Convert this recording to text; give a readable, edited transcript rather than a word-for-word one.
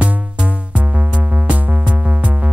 (no speech)